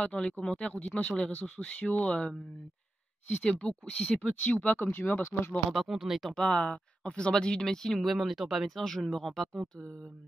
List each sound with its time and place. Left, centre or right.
0.0 s speech: centre
3.4 s speech: centre; by 5.2 s left
5.7 s speech: centre
6.3 s speech: centre